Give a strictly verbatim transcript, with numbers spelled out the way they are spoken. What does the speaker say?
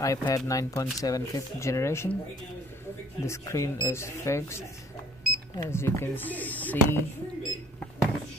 iPad nine point seven fifth generation. The screen is fixed, as you can see.